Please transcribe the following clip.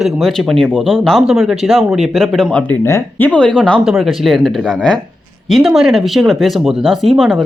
முயற்சி பண்ணிய போதும் நாம் தமிழர் கட்சி தான் அவங்களுடைய பிறப்பிடம் அப்படின்னு இப்போ வரைக்கும் நாம் தமிழர் கட்சியில இருந்துட்டு இருக்காங்க. இந்த மாதிரியான விஷயங்களை பேசும்போது தான் சீமான்.